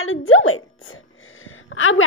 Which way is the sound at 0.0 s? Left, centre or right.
Left.